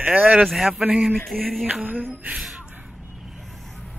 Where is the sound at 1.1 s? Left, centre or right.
Centre.